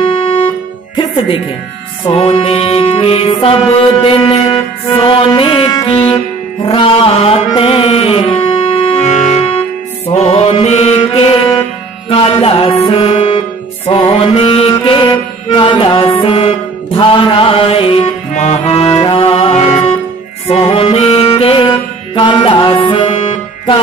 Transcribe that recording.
फिर से देखें, सोने के सब दिन सोने की रातें, सोने के कलश, सोने के कलश धराए महाराज, सोने के कलश।